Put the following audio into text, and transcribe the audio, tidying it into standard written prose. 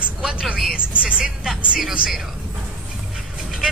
410 6000.